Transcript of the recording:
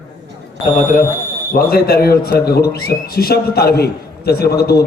आता मात्र वाघजाई तारवे संघाकडून सुशांत तारवे, जर्सी क्रमांक 2.